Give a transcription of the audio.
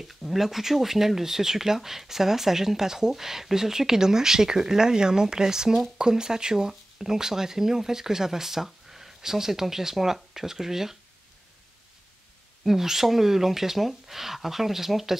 La couture au final de ce truc là, ça va, ça gêne pas trop. Le seul truc qui est dommage, c'est que là il y a un emplacement comme ça, tu vois. Donc ça aurait été mieux en fait que ça fasse ça, sans cet empiècement là, tu vois ce que je veux dire? Ou sans l'empiècement. Après l'empiècement, peut-être.